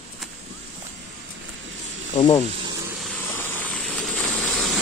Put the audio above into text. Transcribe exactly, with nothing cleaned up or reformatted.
Tamam.